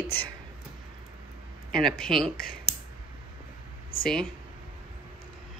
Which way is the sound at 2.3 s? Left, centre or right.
Left.